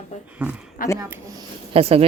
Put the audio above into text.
पर. आपको ह्या सगळ्या.